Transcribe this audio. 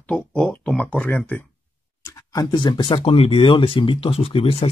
O tomacorriente. Antes de empezar con el video, les invito a suscribirse al